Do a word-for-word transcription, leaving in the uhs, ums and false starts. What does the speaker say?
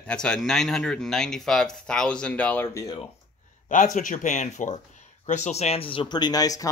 That's a nine hundred ninety-five thousand dollar view. That's what you're paying for. Crystal Sands is a pretty nice.